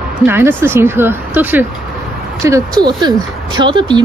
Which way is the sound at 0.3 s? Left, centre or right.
Centre.